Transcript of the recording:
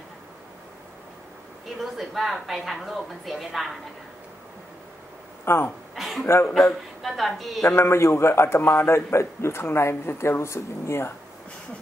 ที่รู้สึกว่าไปทางโลกมันเสียเวลานะคะ อ้าว แล้ว ก็ตอนที่ แล้วมันมาอยู่กับอาตมาได้ไปอยู่ทางในมันจะรู้สึกอย่างเงี้ย